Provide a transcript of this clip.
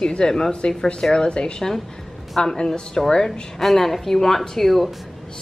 Use it mostly for sterilization and the storage. And then if you want to